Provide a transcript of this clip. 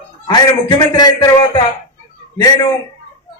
ఆయన ముఖ్యమంత్రి అయిన తర్వాత నేను.